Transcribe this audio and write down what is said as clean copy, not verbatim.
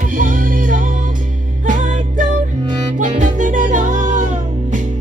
Want it all. I don't want nothing at all.